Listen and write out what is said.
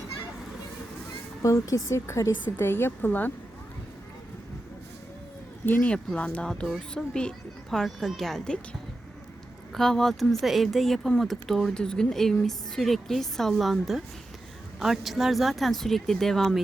Balıkesir Kalesi de yapılan, yeni yapılan daha doğrusu bir parka geldik. Kahvaltımızı evde yapamadık doğru düzgün. Evimiz sürekli sallandı. Artçılar zaten sürekli devam ediyor.